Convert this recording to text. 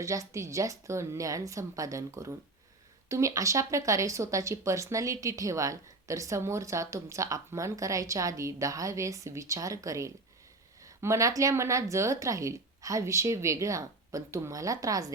जास्तीत जास्त ज्ञान संपादन करून. तुम्ही अशा प्रकारे स्वतःची पर्सनॅलिटी ठेवाल तर समोरचा तुमचा अपमान करायच्या आधी 10 वेळेस विचार करेल. मनातल्या मनात जळत राहील हा विषय वेगळा, पण तुम्हाला त्रास.